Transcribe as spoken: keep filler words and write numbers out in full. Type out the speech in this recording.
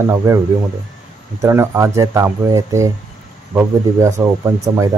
नवव्या व्हिडिओमध्ये. मित्रांनो, आज आहे तांबवे येथे भव्य दिव्य असं ओपनचं मैदान.